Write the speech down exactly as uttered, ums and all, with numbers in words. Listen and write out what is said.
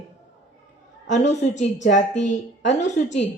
અનુસૂચિત જાતિ, અનુસૂચિત.